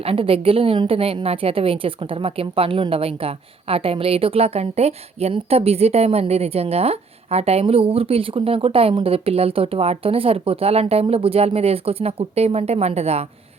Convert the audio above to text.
అంటే దగ్గరలో నేను ఉంటే నా చేత వేయించేసుకుంటారు. మాకేం పనులు ఉండవు ఇంకా. ఆ టైంలో 8 o'clock అంటే ఎంత బిజీ టైం అండి నిజంగా. ఆ టైంలో ఊపిరి పీల్చుకుంటానికి కూడా టైం ఉండదు. పిల్లలతోటి వాటితోనే సరిపోతుంది. అలాంటి టైంలో భుజాల మీద వేసుకొచ్చి నాకు కుట్టేయమంటే మంటదా?